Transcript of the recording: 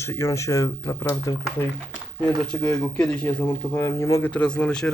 I on się naprawdę tutaj, nie wiem, dlaczego ja go kiedyś nie zamontowałem, nie mogę teraz znaleźć.